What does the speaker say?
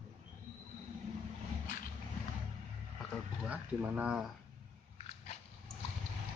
Bakal buah, dimana.